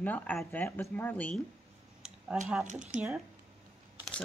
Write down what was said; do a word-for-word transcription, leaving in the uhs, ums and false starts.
Advent with Marlene. I have them here. So